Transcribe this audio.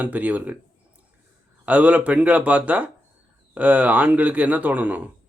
பெரியவர்கள். அதுபோல் பெண்களை பார்த்தா ஆண்களுக்கு என்ன தோணணும்?